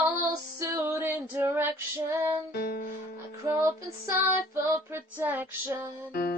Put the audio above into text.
Follow suit in direction. I crawl up inside for protection.